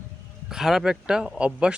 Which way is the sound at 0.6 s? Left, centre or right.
Centre.